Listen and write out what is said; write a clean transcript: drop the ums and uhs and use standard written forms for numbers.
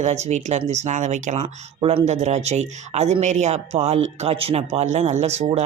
ஏதாச்சும் வீட்டில் இருந்துச்சுன்னா அதை வைக்கலாம். உலர்ந்த திராட்சை, அதுமாரி பால், காய்ச்சின பாலில் நல்லா சூடாக.